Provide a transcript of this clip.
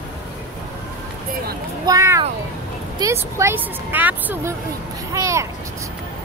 Wow, this place is absolutely packed.